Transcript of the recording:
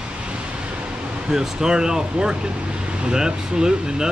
We have started off working with absolutely